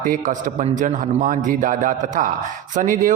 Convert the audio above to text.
Kashtabhanjan Hanumanji દાદા તથા શનિદેવ.